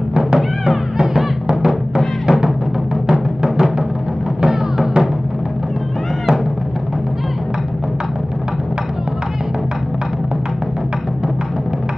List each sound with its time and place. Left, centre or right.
0.1 s music: centre